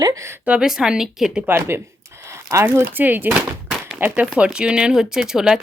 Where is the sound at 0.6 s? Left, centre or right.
Centre.